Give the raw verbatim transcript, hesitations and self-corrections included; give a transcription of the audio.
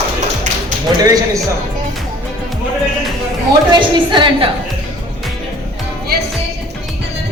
Motivation ఇస్తాం. Motivation ఇస్తారంట. Yes.